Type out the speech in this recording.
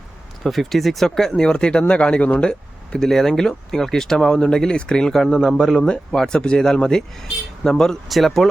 ഇപ്പോൾ 56 ഒക്കെ നിവർത്തിയിട്ട് തന്നെ കാണിക്കുന്നുണ്ട്. ഇതിലേതെങ്കിലും നിങ്ങൾക്ക് ഇഷ്ടമാവുന്നുണ്ടെങ്കിൽ ഈ സ്ക്രീനിൽ കാണുന്ന നമ്പറിലൊന്ന് വാട്സപ്പ് ചെയ്താൽ മതി. നമ്പർ ചിലപ്പോൾ